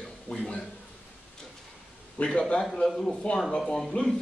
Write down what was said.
We went. We got back to that little farm up on Bloomfield.